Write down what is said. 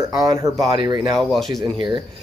On her body right now while she's in here.